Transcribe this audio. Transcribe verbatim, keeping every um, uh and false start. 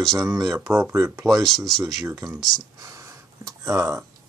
In the appropriate places, as you can uh,